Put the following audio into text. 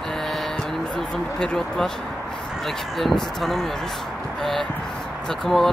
Önümüzde uzun bir periyot var. Rakiplerimizi tanımıyoruz. Takım olarak